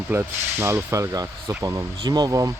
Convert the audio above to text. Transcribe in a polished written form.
Komplet na alufelgach z oponą zimową.